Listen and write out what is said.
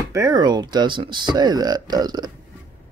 barrel doesn't say that, does it?